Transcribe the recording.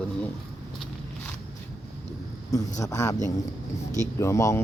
ตัวนี้ สภาพอย่างกิ๊กเดี๋ยวมอง